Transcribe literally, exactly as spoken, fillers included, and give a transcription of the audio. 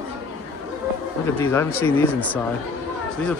Look at these. I haven't seen these inside. So these are